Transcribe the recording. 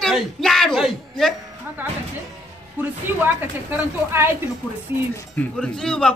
Yaro. Haka aka ce? Kursiyu aka ce, karanto ayatul kursiyu. Kursiyu ba.